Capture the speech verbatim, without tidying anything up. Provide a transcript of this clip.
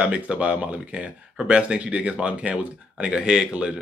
Got mixed up by Molly McCann. Her best thing she did against Molly McCann was, I think, a head collision.